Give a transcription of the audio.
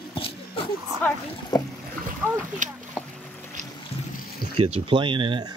Sorry. Oh, yeah. The kids are playing in it.